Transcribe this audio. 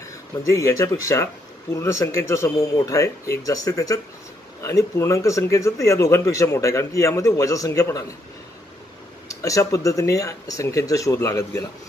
म्हणजे याच्यापेक्षा पूर्ण संख्यांचा समूह मोठा आहे, एक जास्त त्याच्यात, आणि पूर्णांक संख्येचा तर या दोघांपेक्षा मोठा आहे, कारण की यामध्ये वजा संख्या पण आली. अशा पद्धतीने संख्यांचा शोध लागत गेला.